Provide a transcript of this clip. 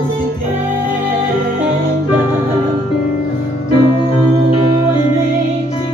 Entrega tua mente.